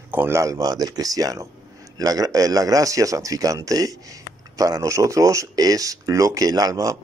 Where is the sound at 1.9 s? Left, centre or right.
Right.